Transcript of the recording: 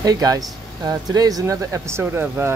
Hey guys, today is another episode of